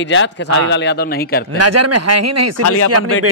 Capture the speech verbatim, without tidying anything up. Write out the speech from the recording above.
इज्जत खेसारी लाल यादव नहीं करते, नजर में है ही नहीं, खाली अपन बेटी।